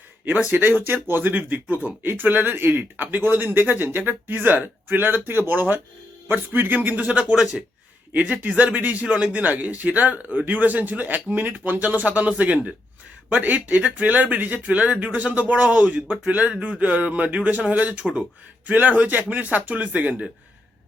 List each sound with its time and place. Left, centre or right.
0.4 s a man's voice: right
7.3 s speech: centre
8.1 s a man's voice: right